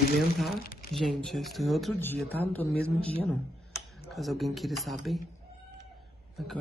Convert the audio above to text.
Alimentar. Gente, eu estou em outro dia, tá? Não tô no mesmo dia, não. Caso alguém queira saber. Aqui.